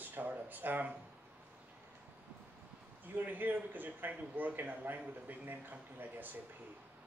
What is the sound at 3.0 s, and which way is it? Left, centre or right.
A man's voice, right.